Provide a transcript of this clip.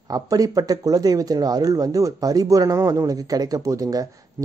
அப்படிப்பட்ட குலதெய்வத்தினோட அருள் வந்து ஒரு பரிபூரணமாக வந்து உங்களுக்கு கிடைக்க போகுதுங்க.